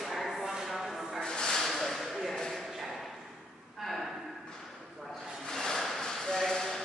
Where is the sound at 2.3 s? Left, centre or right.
Centre.